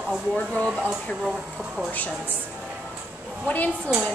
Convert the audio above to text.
A wardrobe of heroic proportions. What influence